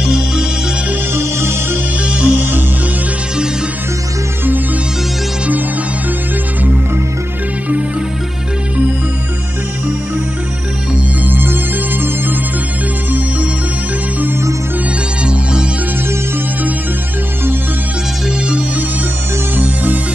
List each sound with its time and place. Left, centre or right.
1.1 s music: right
2.0 s music: right
11.2 s music: right
19.5 s music: right